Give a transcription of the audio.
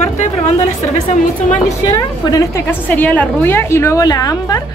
Parte probando la cerveza mucho más ligera, pero en este caso sería la rubia y luego la ámbar.